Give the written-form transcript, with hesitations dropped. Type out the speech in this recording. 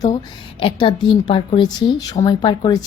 একটা দিন পার করেছি, সময় পার করেছি।